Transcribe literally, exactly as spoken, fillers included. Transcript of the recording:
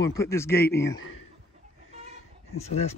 And put this gate in. And so that's